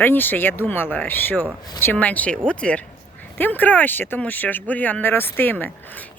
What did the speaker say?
Раніше я думала, що чим менший отвір, тим краще, тому що ж бур'ян не ростиме.